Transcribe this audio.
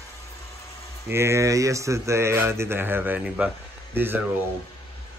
Yeah, yesterday I didn't have any, but these are all.